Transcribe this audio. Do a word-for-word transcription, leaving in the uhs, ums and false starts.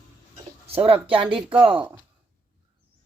สำหรับจานดิสก็